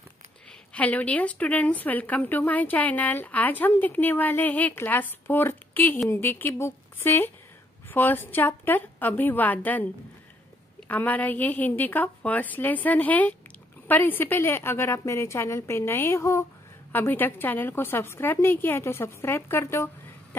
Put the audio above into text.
Hello dear students, welcome to my channel. आज हम देखने वाले हैं क्लास फोर्थ की हिंदी की बुक से फर्स्ट चैप्टर अभिवादन। हमारा ये हिंदी का फर्स्ट लेसन है। पर इससे पहले अगर आप मेरे चैनल पे नए हो, अभी तक चैनल को सब्सक्राइब नहीं किया है तो सब्सक्राइब कर दो।